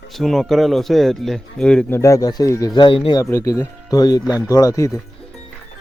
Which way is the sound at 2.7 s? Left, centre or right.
Left.